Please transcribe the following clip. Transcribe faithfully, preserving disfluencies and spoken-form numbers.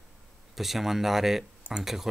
Possiamo andare anche con.